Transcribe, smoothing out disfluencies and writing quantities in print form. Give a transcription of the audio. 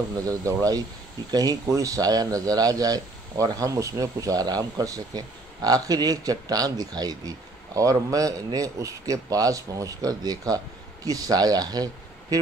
नज़र दौड़ाई कि कहीं कोई साया नज़र आ जाए और हम उसमें कुछ आराम कर सकें। आखिर एक चट्टान दिखाई दी और मैंने उसके पास पहुंचकर देखा कि साया है। फिर।